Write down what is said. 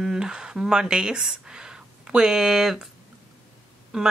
Mondays with my